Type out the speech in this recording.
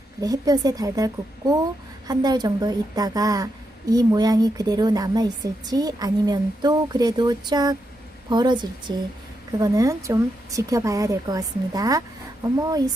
그래 햇볕에 달달 굽고 한 달 정도 있다가 이 모양이 그대로 남아 있을지 아니면 또 그래도 쫙 벌어질지 그거는 좀 지켜봐야 될 것 같습니다. 어머, 이